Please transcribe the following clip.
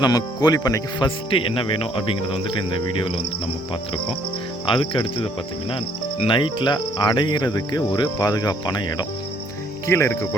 நம்ம கோழி பண்ணைக்கு ஃபஸ்ட்டு என்ன வேணும் அப்படிங்கிறத வந்துட்டு இந்த வீடியோவில் வந்து நம்ம பார்த்துருக்கோம். அதுக்கு அடுத்தது பார்த்திங்கன்னா நைட்டில் அடையிறதுக்கு ஒரு பாதுகாப்பான இடம். கீழே இருக்கக்கூடிய.